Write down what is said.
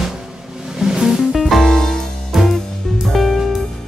(no speech)